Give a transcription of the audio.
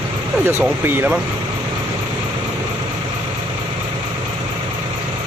น่าจะ2 ปีแล้วมั้ง